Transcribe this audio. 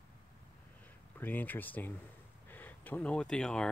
Pretty interesting. Don't know what they are.